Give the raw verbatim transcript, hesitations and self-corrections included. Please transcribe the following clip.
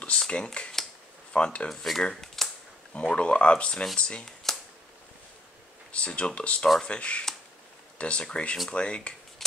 Skink, Font of Vigor, Mortal Obstinacy, Sigiled Starfish, Desecration Plague.